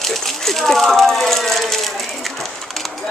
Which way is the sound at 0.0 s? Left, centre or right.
Centre.